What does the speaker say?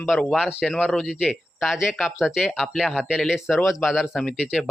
वार शनिवार रोजीचे ताजे कापसाचे आपल्या हाती आलेले सर्वच बाजार समितीचे.